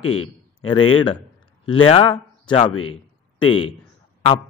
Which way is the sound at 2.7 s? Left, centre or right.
Left.